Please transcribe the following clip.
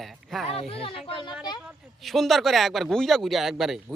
হ্যাঁ, সুন্দর করে একবার গুইরা গুইরা একবারে।